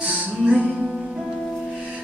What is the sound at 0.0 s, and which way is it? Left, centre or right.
Music, right.